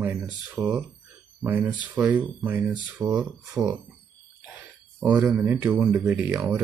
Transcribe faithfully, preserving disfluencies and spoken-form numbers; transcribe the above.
Minus four, minus five, minus four, four. ഓരോന്നിനെയും to കൊണ്ട് divide ചെയ്യുക. ഓരോ.